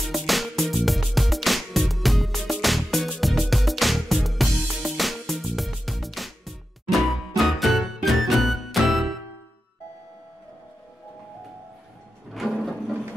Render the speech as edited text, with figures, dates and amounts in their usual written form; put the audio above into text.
(no speech)